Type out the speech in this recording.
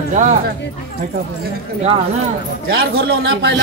ଯାର ଘର ଲୋକ ନା ପାଇଲା।